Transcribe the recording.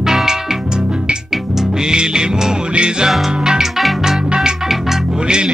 Nilimuuliza.